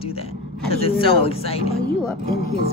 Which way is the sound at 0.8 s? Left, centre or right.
Centre.